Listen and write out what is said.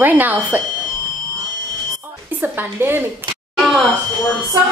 Right now, it's a pandemic.